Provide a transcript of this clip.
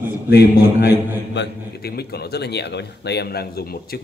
Lê 1 2. Vâng, cái tiếng mic của nó rất là nhẹ các bác nhé. Đây em đang dùng một chiếc.